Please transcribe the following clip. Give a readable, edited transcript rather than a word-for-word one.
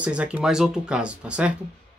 Vocês aqui mais outro caso, tá certo?